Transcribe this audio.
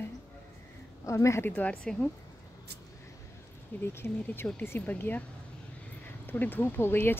और मैं हरिद्वार से हूँ। ये देखिए मेरी छोटी सी बगिया, थोड़ी धूप हो गई है।